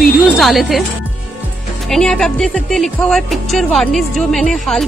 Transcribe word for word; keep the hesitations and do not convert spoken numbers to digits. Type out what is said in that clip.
Videos डाले थे। And यहाँ पे आप देख सकते हैं लिखा हुआ है पिक्चर वार्निश, जो मैंने हाल।